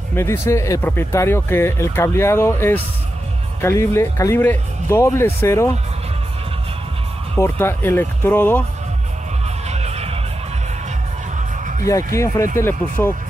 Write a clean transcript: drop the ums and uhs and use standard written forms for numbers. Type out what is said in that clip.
Me dice el propietario que el cableado es calibre 00, porta electrodo, y aquí enfrente le puso